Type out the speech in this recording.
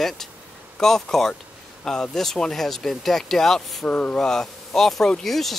Golf cart. This one has been decked out for off-road use.